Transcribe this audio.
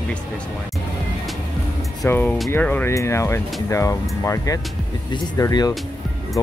Miss this one. So we are already now in the market. This is the real.